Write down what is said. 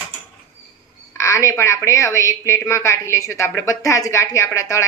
આને પણ આપણે હવે એક પ્લેટમાં કાઢી લઈશું. તો આપણે બધા જ ગાંઠિયા આપણા તળાઈ.